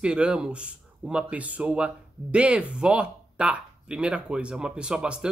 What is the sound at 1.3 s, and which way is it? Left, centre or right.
Speech, right.